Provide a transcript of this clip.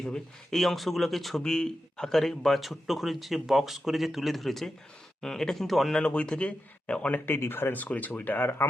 হবে। এই অংশগুলোকে ছবি আকারে বা ছোট্ট করে যে বক্স করে যে তুলে ধরেছে, এটা কিন্তু অন্যান্য বই থেকে অনেকটাই ডিফারেন্স করেছে বইটা। আর।